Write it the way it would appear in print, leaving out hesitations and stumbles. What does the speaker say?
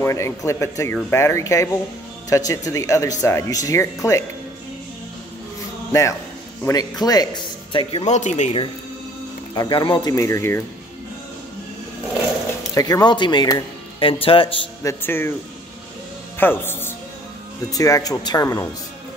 And clip it to your battery cable, touch it to the other side. You should hear it click. Now, when it clicks, take your multimeter. I've got a multimeter here. Take your multimeter and touch the two posts, the two actual terminals.